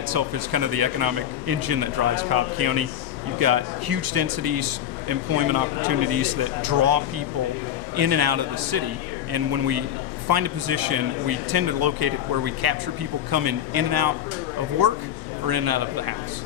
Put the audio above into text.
Itself is kind of the economic engine that drives Cobb County. You've got huge densities, employment opportunities that draw people in and out of the city. And when we find a position, we tend to locate it where we capture people coming in and out of work or in and out of the house.